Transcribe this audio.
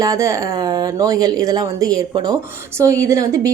இல்லாத நோய்கள் இதெல்லாம் வந்து ஏற்படும். ஸோ இதில் வந்து பி.